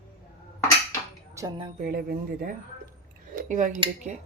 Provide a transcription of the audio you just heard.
ಚೆನ್ನಾಗಿ ಬೇಳೆ ಬೆಂದಿದೆ. ಇವಾಗ ಇದಕ್ಕೆ